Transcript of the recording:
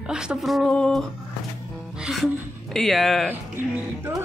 Astagfirullah. Iya. Ini itu.